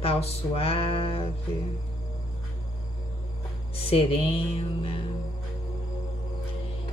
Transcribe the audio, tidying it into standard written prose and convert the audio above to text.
Suave, serena.